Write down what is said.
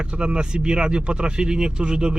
Jak to tam na CB Radio potrafili niektórzy.